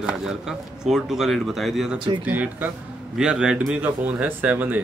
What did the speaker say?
हजार का। 42 का रेट बता ही दिया था, 58 का। भैया रेडमी का फोन है 7A।